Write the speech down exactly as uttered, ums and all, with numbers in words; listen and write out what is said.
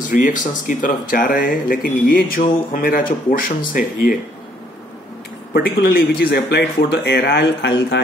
Reactions की तरफ जा रहे हैं, लेकिन ये जो हमारा जो पोर्शंस है ये particularly which is applied for the aryl alkyl.